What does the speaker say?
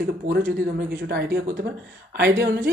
থেকে পড়ে যদি তোমরা কিছুটা আইডিয়া করতে পারো, আইডিয়া অনুযায়ী।